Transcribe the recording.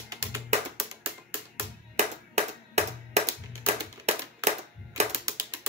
(no speech)